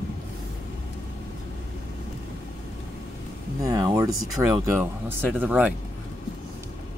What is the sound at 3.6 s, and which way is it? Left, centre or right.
Speech, centre.